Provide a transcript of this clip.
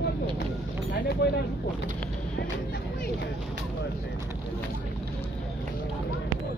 Ai nevoie de ajutor.